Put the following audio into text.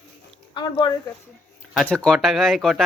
আমার বরের কাছে। আচ্ছা, কটা গায়ে কটা?